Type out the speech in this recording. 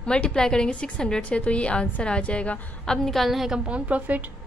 Multiply करेंगे 600 से तो ये आंसर आ जाएगा। अब निकालना है कंपाउंड प्रॉफिट।